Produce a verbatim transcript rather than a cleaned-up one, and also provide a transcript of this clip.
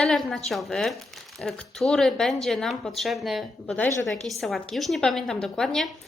Seler naciowy, który będzie nam potrzebny bodajże do jakiejś sałatki. Już nie pamiętam dokładnie.